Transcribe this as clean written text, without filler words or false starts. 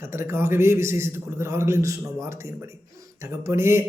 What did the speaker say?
கர்த்தருக்காகவே விசேஷித்துக் கொள்கிறார்கள் என்று சொன்ன வார்த்தையின்படி தகப்பனே,